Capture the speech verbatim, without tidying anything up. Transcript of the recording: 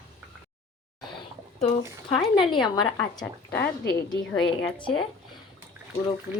তো ফাইনালি আমার আচারটা রেডি হয়ে গেছে পুরোপুরি।